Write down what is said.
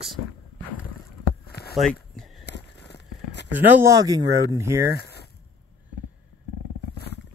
Like, there's no logging road in here.